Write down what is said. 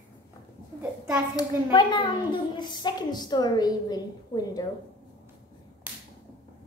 That's his imagination. Right now I'm doing the second story window.